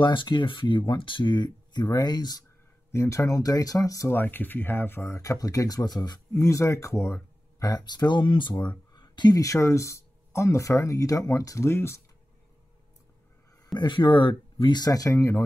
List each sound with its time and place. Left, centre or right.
0.0 s speech: left
2.9 s speech: left
4.1 s speech: left
6.3 s speech: left
7.6 s speech: left
8.9 s a sound: left
9.3 s speech: left
13.7 s speech: left
14.9 s speech: left